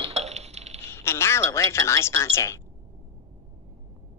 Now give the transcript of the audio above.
And now a word from our sponsor.